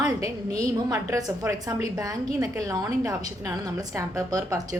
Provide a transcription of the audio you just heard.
ആളുടെ നെയിമും അഡ്രസ്സും. ഫോർ എക്സാമ്പിൾ, ഈ ബാങ്കിൽ നിന്നൊക്കെ ലോണിന്റെ ആവശ്യത്തിനാണ് നമ്മൾ stamp paper purchase.